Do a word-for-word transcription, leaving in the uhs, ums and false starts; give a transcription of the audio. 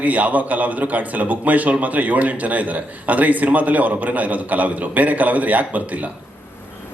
ಯಾವ ಕಲಾವಿದರು ಕಾಣಿಸಿಲ್ಲ. ಬುಕ್ ಮೈ ಶೋಲ್ ಮಾತ್ರ ಏಳೆಂಟು ಜನ ಇದ್ದಾರೆ. ಅಂದ್ರೆ ಈ ಸಿನಿಮಾದಲ್ಲಿ ಅವರೊಬ್ಬರೇನ ಇರೋದು ಕಲಾವಿದರು? ಬೇರೆ ಕಲಾವಿದರು ಯಾಕೆ ಬರ್ತಿಲ್ಲ?